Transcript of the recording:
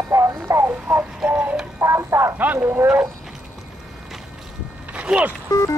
準備出機，30秒。